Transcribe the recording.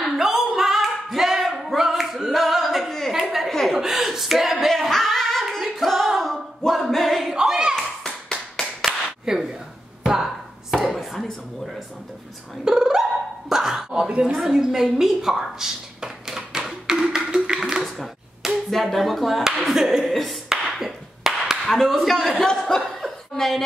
I know my parents love me. Hey, Betty. Hey. Stand behind me, come what may. Oh, yes. Here we go. 5, 6. Wait, I need some water or something from screen. Oh, because now you've made me parched. I'm just gonna. That double clap is serious. I knew it was coming.